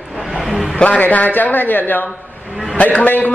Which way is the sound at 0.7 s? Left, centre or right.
Left.